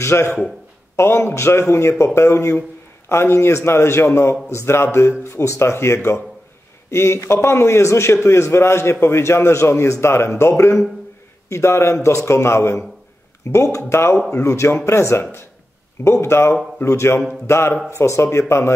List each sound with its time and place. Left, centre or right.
0.0 s a man's voice: left